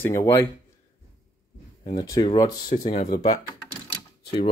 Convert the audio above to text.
Away, and the two rods sitting over the back, two